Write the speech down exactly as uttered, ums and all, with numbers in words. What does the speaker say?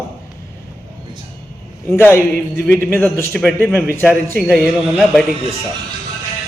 ఇంకా వీటి మీద దృష్టి పెట్టి మేము విచారించి ఇంకా ఏమేమి ఉన్నాయో బయటికి తీస్తాం.